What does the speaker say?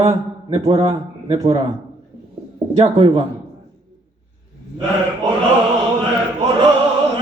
Не пора, не пора. Дякую вам. Не пора, не пора.